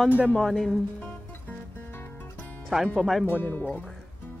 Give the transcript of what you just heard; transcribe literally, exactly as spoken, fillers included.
Monday morning, time for my morning walk.